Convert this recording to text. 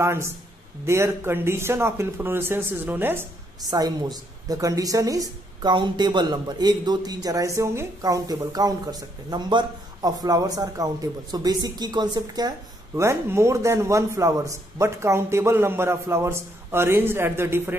Plants, their condition of inflorescence is known as cymose. The condition is countable number. 1 2 3 4 ऐसे होंगे, countable, count कर सकते हैं। Number of flowers are countable. So basic key concept क्या है? When more than one flowers but countable number of flowers arranged at the different